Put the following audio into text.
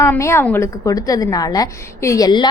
அவங்களுக்கு கொடுத்ததுனால இது எல்லா.